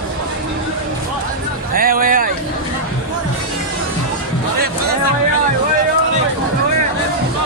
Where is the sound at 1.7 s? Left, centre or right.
Right.